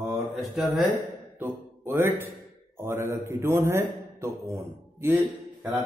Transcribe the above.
और एस्टर है तो ओएट, और अगर कीटोन है तो ओन। ये कहलाता।